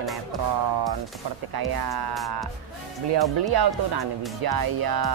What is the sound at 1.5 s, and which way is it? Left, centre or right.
Speech, right.